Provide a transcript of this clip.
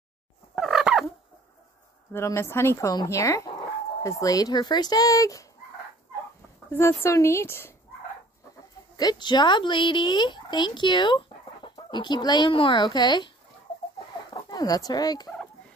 Little Miss Honeycomb here has laid her first egg. Isn't that so neat? Good job, lady. Thank you. You keep laying more, okay? Oh, that's her egg.